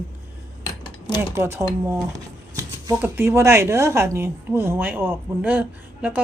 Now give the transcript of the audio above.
แม่กทม ปกติบ่ได้เด้อค่ะนี่มือหวยออกบุญเด้อแล้วก็